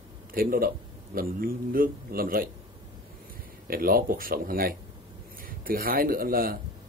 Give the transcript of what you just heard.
thêm lao động, làm nương, làm rẫy để lo cuộc sống hàng ngày. Thứ hai nữa là